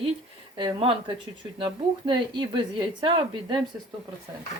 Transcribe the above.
Манка чуть-чуть набухне і без яйця обійдемося 100%.